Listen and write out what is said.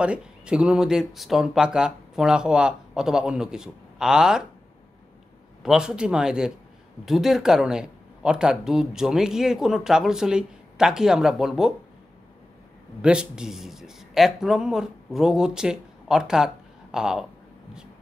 পারে, সেগুলোর মধ্যে স্তন পাকা, ফোঁড়া হওয়া অথবা অন্য কিছু। আর প্রসূতি মায়েদের দুধের কারণে, অর্থাৎ দুধ জমে গিয়ে কোনো ট্রাবলস হলেই তাকে আমরা বলবো ব্রেস্ট ডিজিজেস। এক নম্বর রোগ হচ্ছে অর্থাৎ।